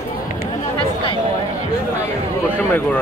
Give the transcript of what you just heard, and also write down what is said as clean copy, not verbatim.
他是美国人。不是美国人。